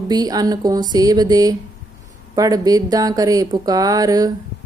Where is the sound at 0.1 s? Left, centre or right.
Centre.